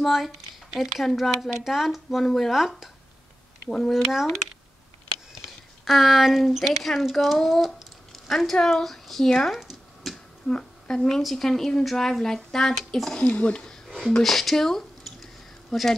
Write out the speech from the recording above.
Why it can drive like that, one wheel up, one wheel down. And they can go until here. That means you can even drive like that if you would wish to, which I